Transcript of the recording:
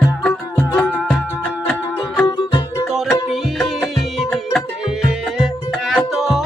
তোর পিরিতে এত।